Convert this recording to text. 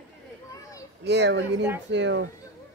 Yeah, well, you need to.